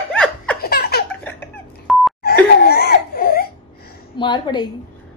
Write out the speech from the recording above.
मार पड़ेगी।